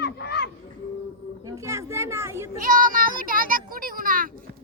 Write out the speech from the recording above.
এ ও মাগু ঢাল কুড়ি গুনা।